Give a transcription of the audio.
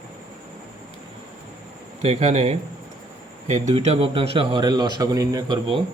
তো এখানে এই দুইটা ভগ্নাংশ হরের লসাগু নির্ণয় করব।